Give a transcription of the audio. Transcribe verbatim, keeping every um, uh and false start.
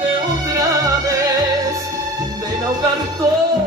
Otra vez, ven a ahogar todo.